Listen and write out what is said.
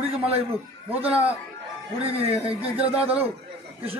గుడికి మళ్ళీ ఇప్పుడు నూతన గుడికి విగ్రహదాతలు.